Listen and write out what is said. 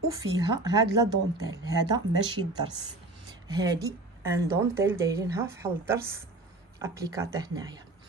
وفيها هاد la dentelle، هذا ماشي الضرس، هادي une dentelle دايرينها فحال الضرس appliquée هنايا.